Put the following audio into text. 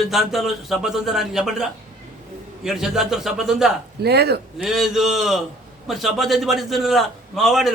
సిద్ధాంతాలు సబ్బత్ ఉందా నాకు చెప్పండి రా. 7 సిద్ధాంతాలు సబ్బత్ ఉందా? లేదు. లేదు. మరి సబ్బత్ ఎందుకు పట్టిస్తున్నారా? నోవాడి.